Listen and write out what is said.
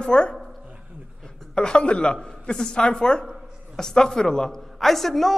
For Alhamdulillah. This is time for Astaghfirullah. I said, no.